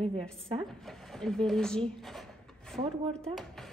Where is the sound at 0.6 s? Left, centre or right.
Centre.